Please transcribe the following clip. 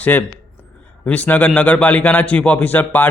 છે. વિસનગર નગરપાલિકાના chief officer.